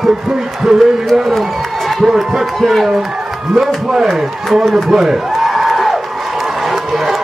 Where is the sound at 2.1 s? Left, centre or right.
Centre.